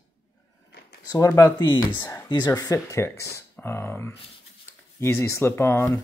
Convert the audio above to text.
So what about these? These are FitKicks. Easy slip on.